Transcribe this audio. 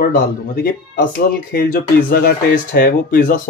पर डाल दूंगा। देखिए असल खेल जो पिज़्ज़ा का टेस्ट है वो पिज़्ज़ा।